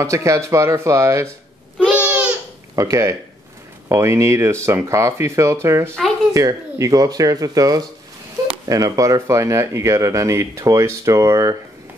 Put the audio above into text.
To catch butterflies. Me. Okay. All you need is some coffee filters. Here, you go upstairs with those. And a butterfly net you get at any toy store.